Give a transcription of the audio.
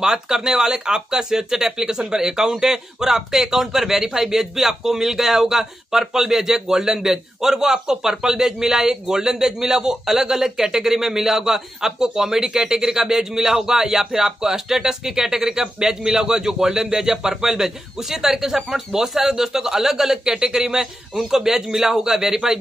बात करने वाले आपका शेयरचैट एप्लीकेशन पर अकाउंट है और आपके अकाउंट पर वेरीफाई बैज भी आपको मिल गया होगा, पर्पल बैज है, गोल्डन बैज, और वो आपको पर्पल बैज मिला, एक गोल्डन बैज मिला, वो अलग अलग कैटेगरी में मिला होगा। आपको कॉमेडी कैटेगरी का बैज मिला होगा या फिर आपको स्टेटस की कैटेगरी का बैज मिला होगा जो गोल्डन बैज है, पर्पल बैज। उसी तरीके से फ्रेंड्स बहुत सारे दोस्तों को अलग अलग कैटेगरी में उनको बैज मिला होगा, वेरीफाई।